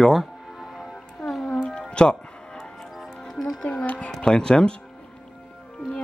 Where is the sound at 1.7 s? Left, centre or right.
Centre.